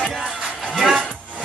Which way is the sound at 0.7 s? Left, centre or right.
Centre.